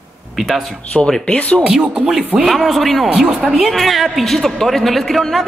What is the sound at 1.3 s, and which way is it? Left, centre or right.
Speech, left.